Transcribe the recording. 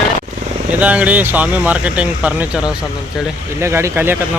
ಇದ ಅಂಗಡಿ ಸ್ವಾಮಿ marketing furniture house ಅಂತೇಳಿ. ಇಲ್ಲೇ ಗಾಡಿ ಖಾಲಿ ಆಕತ್.